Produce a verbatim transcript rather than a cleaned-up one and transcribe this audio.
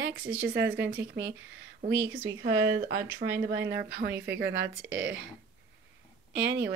Next, it's just that it's gonna take me weeks because I'm trying to buy another pony figure and that's it. Anyway.